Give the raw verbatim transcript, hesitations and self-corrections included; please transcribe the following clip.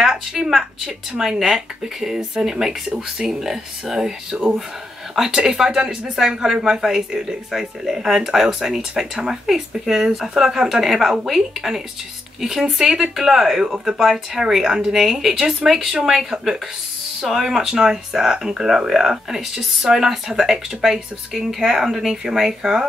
I actually match it to my neck because then it makes it all seamless. So sort of, I t if I'd done it to the same colour of my face, it would look so silly. And I also need to fake tan my face because I feel like I haven't done it in about a week, and it's just, you can see the glow of the By Terry underneath. It just makes your makeup look so much nicer and glowier, and it's just so nice to have that extra base of skincare underneath your makeup.